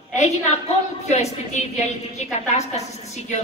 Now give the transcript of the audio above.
Έγινε ακόμη πιο αισθητή η διαλυτική κατάσταση στις υγειονομικές.